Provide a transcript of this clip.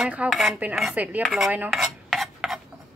ให้เข้ากันเป็นอันเสร็จเรียบร้อยเนาะ